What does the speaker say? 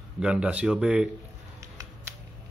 Gandasil B.